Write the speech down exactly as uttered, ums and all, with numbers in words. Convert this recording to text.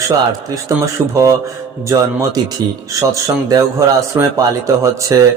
একশো আটত্রিশতম শুভ জন্মতিথি সৎসঙ্গ দেওঘর আশ্রমে পালিত হচ্ছে।